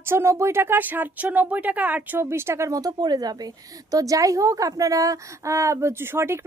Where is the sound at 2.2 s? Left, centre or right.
Right.